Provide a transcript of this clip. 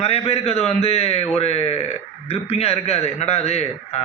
நிறைய பேருக்கு அது வந்து ஒரு கிரிப்பிங்காக இருக்காது. என்னடா அது?